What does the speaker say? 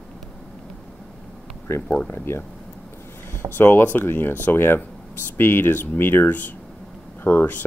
Pretty important idea. So let's look at the units. So we have speed is meters per